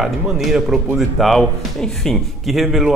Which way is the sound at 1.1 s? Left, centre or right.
Centre.